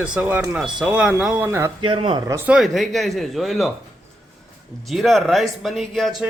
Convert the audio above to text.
સવારના 9:15 અને અત્યારમાં રસોઈ થઈ ગઈ છે. જોઈ લો, જીરા રાઈસ બની ગયા છે.